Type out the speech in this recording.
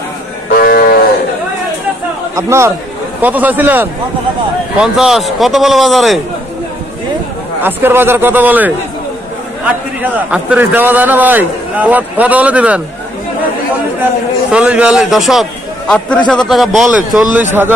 আপনার কত চাইছিলেন? 50। কত বলে বাজারে? আজকের বাজার কত বলে? 38। দেওয়া যায় না ভাই? কত হলে দিবেন? 40 42। দর্শক 38,000 টাকা বলে, 40,000।